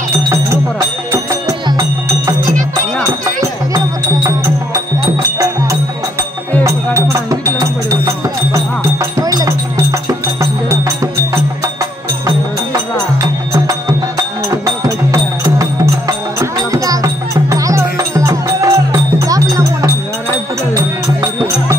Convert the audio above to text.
எங்கே போகிற? ஏன்? ஏய், இப்போ கட்ட மாட்டாங்க, வீட்டில் தான் போயிட்டு. ஆ, இங்கே தான். வேற யாரும் தெரியாது.